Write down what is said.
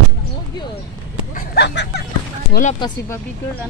Wala pa si Bobby girl.